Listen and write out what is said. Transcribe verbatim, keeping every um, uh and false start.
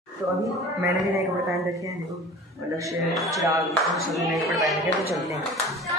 तो अभी मैंने भी नए कपड़े पहन रखे हैं, देखो, और लक्ष्य, चिराग, सब नए कपड़े पहन रखे हैं, तो चलते हैं।